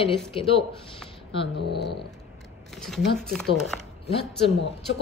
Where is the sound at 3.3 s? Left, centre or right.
Centre.